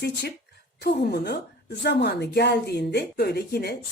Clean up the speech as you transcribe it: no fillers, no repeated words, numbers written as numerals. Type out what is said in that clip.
Seçip tohumunu zamanı geldiğinde böyle yine